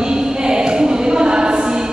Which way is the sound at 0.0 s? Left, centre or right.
Centre.